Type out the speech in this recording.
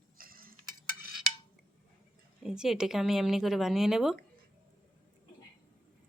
এই যে এটাকে আমি এমনি করে বানিয়ে নেব।